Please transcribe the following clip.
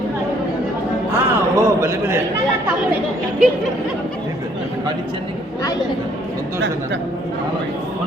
ఓ భలే భలే. కార్డు ఇచ్చాను నీకు. సంతోషం నాన్న. చాలా.